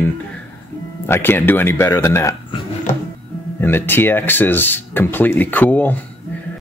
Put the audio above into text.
I can't do any better than that. And the TX is completely cool.